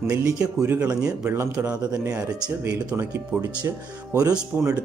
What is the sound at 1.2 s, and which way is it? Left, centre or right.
Speech, right.